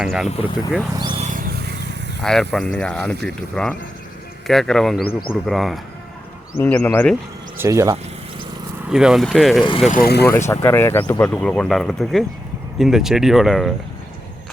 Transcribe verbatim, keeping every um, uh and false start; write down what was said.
நாங்கள் அனுப்புகிறதுக்கு ஹயர் பண்ணி அனுப்பிக்கிட்டு இருக்கிறோம். கேட்குறவங்களுக்கு கொடுக்குறோம். நீங்கள் இந்த மாதிரி செய்யலாம். இதை வந்துட்டு இதை உங்களுடைய சர்க்கரையை கட்டுப்பாட்டுக்குள்ளே கொண்டாடுறதுக்கு இந்த செடியோட.